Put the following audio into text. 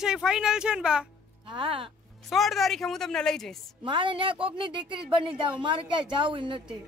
છે ફાઇનલ છે ને બા? હા. 16 તારીખે હું તમને લઈ જઈશ. મારે ત્યાં કોકની દીકરી બની જાવ, મારે ક્યાંય જવું નથી.